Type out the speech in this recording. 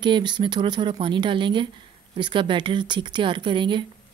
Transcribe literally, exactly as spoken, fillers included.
कि इसमें थोड़ा थोड़ा पानी डालेंगे और इसका बैटर ठीक तैयार करेंगे।